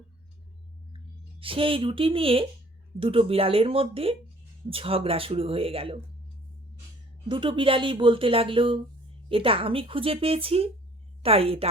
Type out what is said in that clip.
সেই রুটি নিয়ে দুটো বিড়ালের মধ্যে ঝগড়া শুরু হয়ে গেল। দুটো বিড়ালই বলতে লাগলো, এটা আমি খুঁজে পেয়েছি, তাই এটা।